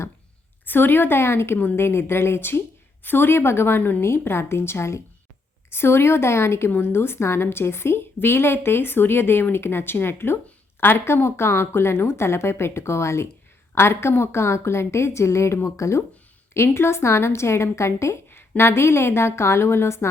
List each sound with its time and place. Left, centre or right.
0.6 s a woman's voice: left
4.3 s a woman's voice: left
13.7 s a woman's voice: left
16.6 s a woman's voice: left
18.3 s a woman's voice: left